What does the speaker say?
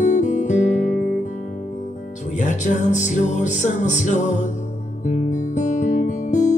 Två hjärtan slår samma slag.